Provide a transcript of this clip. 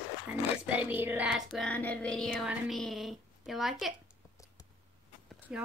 And this better be the last grounded video out of me. You like it? You